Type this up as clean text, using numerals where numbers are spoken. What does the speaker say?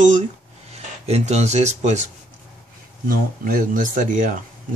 Entonces, pues no estaría.